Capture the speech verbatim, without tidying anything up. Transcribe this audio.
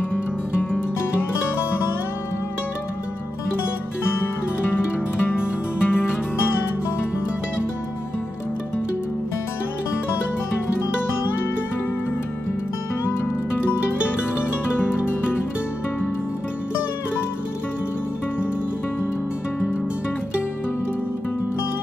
(no speech)